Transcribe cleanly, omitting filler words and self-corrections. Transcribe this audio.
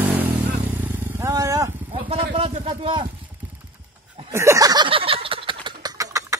Pala, pala, dekat tua.